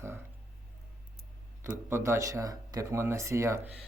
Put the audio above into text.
Тут подача теплоносія.